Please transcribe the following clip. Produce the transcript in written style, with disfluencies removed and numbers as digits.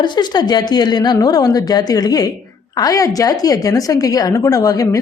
ಪರಿಶಿಷ್ಟ ಜಾತಿಯಲ್ಲಿನ 101 ಜಾತಿಗಳಿಗೆ ಆಯಾ ಜಾತಿಯ ಜನಸಂಖ್ಯೆಗೆ ಅನುಗುಣವಾಗಿ.